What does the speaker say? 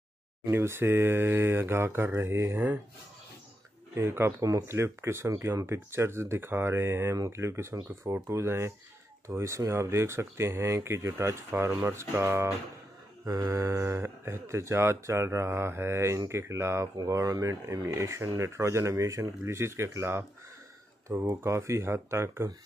News से आगाह कर रहे हैं। एक आपको मुख्तलिफ़ किस्म की हम पिक्चर्स दिखा रहे हैं, मुख्तलिफ़ किस्म के फ़ोटोज़ हैं। तो इसमें आप देख सकते हैं कि जो डच फार्मर्स का एहतजाज चल रहा है इनके ख़िलाफ़, government emission nitrogen emission policies के ख़िलाफ़, तो वो काफ़ी हद तक।